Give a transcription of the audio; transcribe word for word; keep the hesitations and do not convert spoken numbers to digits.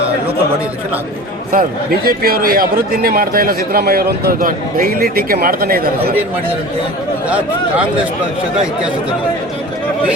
Local body election ಆಗ್ಬೋದು. Sir, ಬಿಜೆಪಿಯವರು ಈ ಅಭಿವೃದ್ಧಿನೇ ಮಾಡ್ತಾ ಇಲ್ಲ ಸಿದ್ದರಾಮಯ್ಯ ಅವರು ಅಂತ ಡೈಲಿ ಟೀಕೆ ಮಾಡ್ತಾನೆ ಇದ್ದಾರೆ ಸರ್. ಅವ್ರೇನು ಮಾಡಿದಾರಂತೆ? ಈಗ ಕಾಂಗ್ರೆಸ್ ಪಕ್ಷದ ಇತಿಹಾಸ ತೆಗೆದು.